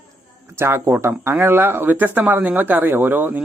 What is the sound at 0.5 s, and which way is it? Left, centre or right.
Speech, right.